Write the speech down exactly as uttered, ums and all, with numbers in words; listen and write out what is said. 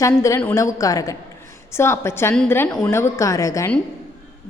சந்திரன் உணவுக்காரகன். So அப்போ சந்திரன் உணவுக்காரகன்.